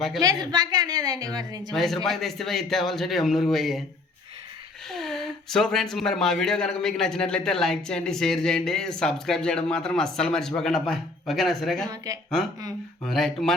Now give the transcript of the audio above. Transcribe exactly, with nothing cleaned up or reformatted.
మైసూర్ పాకే అనేదండి వాటి నుంచి. మైసూర్ పాక తెస్తే పోయి తేవాల్సి ఎమ్నూరుకు పోయి. సో ఫ్రెండ్స్, మరి మా వీడియో కనుక మీకు నచ్చినట్లయితే లైక్ చేయండి, షేర్ చేయండి, సబ్స్క్రైబ్ చేయడం మాత్రం అస్సలు మర్చిపోకండి అబ్బా. ఓకేనా సరేగా? ఓకే. రైట్.